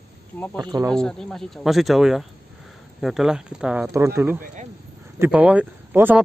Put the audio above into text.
Cuma posisinya saat ini masih jauh. Masih jauh ya. Ya udahlah, kita turun dulu. Di bawah. Oh, sama.